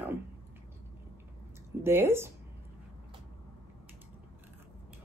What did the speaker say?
This.